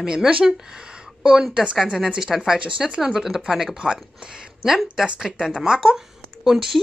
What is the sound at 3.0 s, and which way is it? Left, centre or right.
Speech, centre.